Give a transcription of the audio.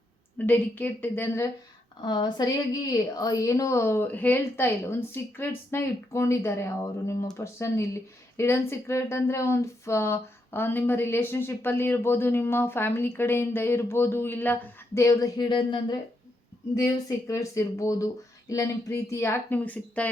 Dedicate ಇದೆ ಅಂದರೆ ಸರಿಯಾಗಿ ಏನೋ ಹೇಳ್ತಾ ಇಲ್ಲ, ಒಂದು ಸೀಕ್ರೆಟ್ಸ್ನ ಇಟ್ಕೊಂಡಿದ್ದಾರೆ ಅವರು ನಿಮ್ಮ ಪರ್ಸನ್ ಇಲ್ಲಿ. ಹಿಡನ್ ಸೀಕ್ರೆಟ್ ಅಂದರೆ ಒಂದು ನಿಮ್ಮ ರಿಲೇಷನ್ಶಿಪ್ಪಲ್ಲಿ ಇರ್ಬೋದು, ನಿಮ್ಮ ಫ್ಯಾಮಿಲಿ ಕಡೆಯಿಂದ ಇರ್ಬೋದು, ಇಲ್ಲ ದೇವ್ರ ಹಿಡನ್ ಅಂದರೆ ದೇವ್ರ ಸೀಕ್ರೆಟ್ಸ್ ಇರ್ಬೋದು, ಇಲ್ಲ ನಿಮ್ಮ ಪ್ರೀತಿ ಯಾಕೆ ನಿಮಗೆ ಸಿಗ್ತಾ.